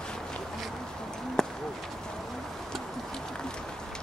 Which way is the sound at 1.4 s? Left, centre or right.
Left.